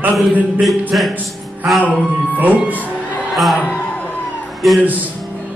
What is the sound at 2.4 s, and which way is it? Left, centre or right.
Speech, right.